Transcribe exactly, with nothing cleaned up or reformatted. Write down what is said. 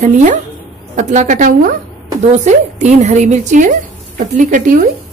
धनिया पतला कटा हुआ, दो से तीन हरी मिर्ची है पतली कटी हुई।